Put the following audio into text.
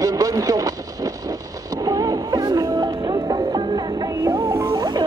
Une bonne surprise.